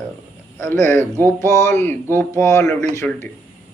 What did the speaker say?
அதில் கோபால் கோபால் அப்படின்னு சொல்லிட்டு.